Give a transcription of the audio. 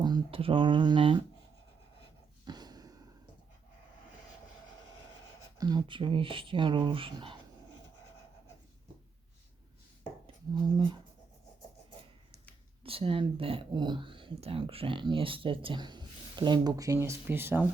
Kontrolne. Oczywiście różne. Tu mamy CBU. Także niestety playbook się nie spisał.